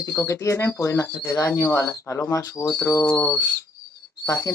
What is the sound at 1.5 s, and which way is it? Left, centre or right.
Speech, left.